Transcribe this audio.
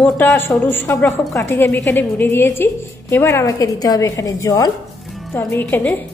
মোটা সরু সব রকম কাটিং আমি এখানে বুনে দিয়েছি। এবার আমাকে দিতে হবে এখানে জল। তো আমি এখানে